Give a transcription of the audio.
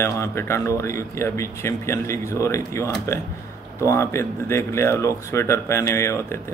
वहाँ पे ठंड हो रही होती है। अभी चैम्पियन लीग हो रही थी वहाँ पे, तो वहाँ पे देख लिया लोग स्वेटर पहने हुए होते थे।